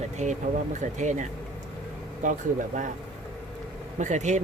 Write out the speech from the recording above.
เทศ เพราะว่ามะเขือเทศเนี่ย ก็คือแบบว่า มะเขือเทศ